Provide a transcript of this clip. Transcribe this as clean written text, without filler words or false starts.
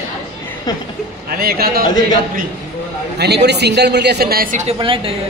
आणि एका आणि कोणी सिंगल मुलगी असेल 9699.